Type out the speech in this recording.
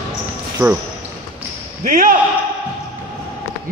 True. D up!